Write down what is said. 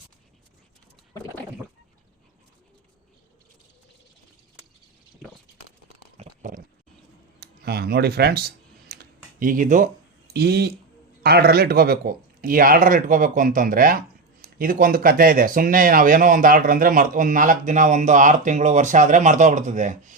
ಹಾಂ, ನೋಡಿ ಫ್ರೆಂಡ್ಸ್, ಈಗಿದು ಈ ಆರ್ಡ್ರಲ್ಲಿ ಇಟ್ಕೋಬೇಕು. ಈ ಆರ್ಡ್ರಲ್ಲಿ ಇಟ್ಕೋಬೇಕು ಅಂತಂದರೆ ಇದಕ್ಕೊಂದು ಕತೆ ಇದೆ. ಸುಮ್ಮನೆ ನಾವೇನೋ ಒಂದು ಆರ್ಡ್ರ್ ಅಂದರೆ ಒಂದು 4 ದಿನ, ಒಂದು 6 ತಿಂಗಳು, ವರ್ಷ ಆದರೆ ಮರ್ತೋಗ್ಬಿಡ್ತದೆ.